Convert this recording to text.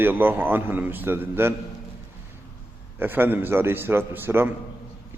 Radıyallahu anh'ın müsnedinden Efendimiz Aleyhisselatü Vesselam.